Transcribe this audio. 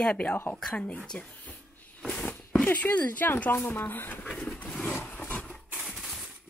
还比较好看的一件。这个靴子是这样装的吗？